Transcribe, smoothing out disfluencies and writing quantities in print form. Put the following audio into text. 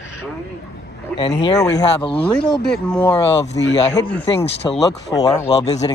And here we have a little bit more of the hidden things to look for while visiting.